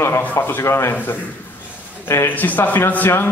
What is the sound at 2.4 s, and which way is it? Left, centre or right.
Speech, left.